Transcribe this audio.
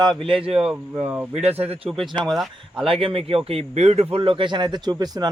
Village videos అయితే చూపించినాం కదా, అలాగే మీకు ఒక బ్యూటిఫుల్ లొకేషన్ అయితే చూపిస్తున్నాను.